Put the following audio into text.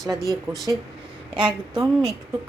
দিয়ে কষে একদম একটু।